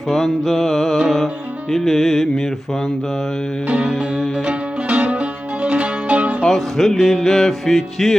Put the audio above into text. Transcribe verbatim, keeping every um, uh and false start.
İrfanda, ilim irfanda. Akıl ile fikir.